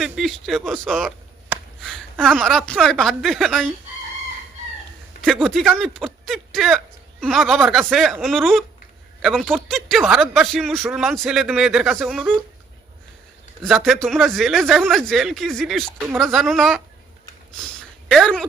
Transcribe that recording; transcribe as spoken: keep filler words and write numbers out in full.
বিশটা বছর আমার আত্মায় বাদ দেয় নাই। তে গতিকে আমি প্রত্যেকটা মা বাবার কাছে অনুরোধ এবং প্রত্যেকটা ভারতবাসী মুসলমান ছেলে মেয়েদের কাছে অনুরোধ, যাতে তোমরা জেলে যাও না। জেল কি জিনিস তোমরা জানো না। এর।